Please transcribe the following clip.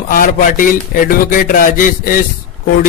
R Patil, advocate Rajesh S. Kodi.